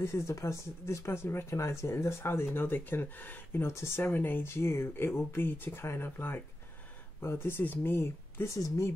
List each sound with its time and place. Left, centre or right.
0.0 s speech: left
2.5 s speech: left
3.6 s speech: left
4.0 s speech: left
4.5 s speech: left
5.5 s speech: left
5.8 s speech: left
6.0 s speech: left
7.2 s speech: left
7.6 s speech: left
8.5 s speech: left